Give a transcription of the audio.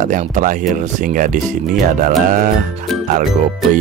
Yang terakhir singgah di sini adalah Argo.